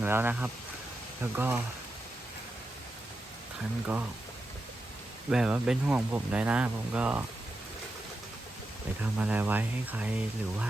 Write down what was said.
แล้วนะครับ แล้วก็ ท่านก็ แบบว่าเป็นห่วงผมด้วยนะ ผมก็ ไปทำอะไรไว้ให้ใครหรือว่า